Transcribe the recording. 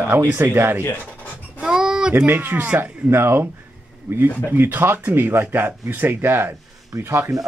I want you to say daddy. No, It makes you sound, no. You talk to me like that, you say dad. But you're talking to